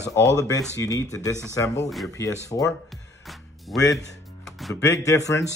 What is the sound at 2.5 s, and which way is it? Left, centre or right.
Speech, centre.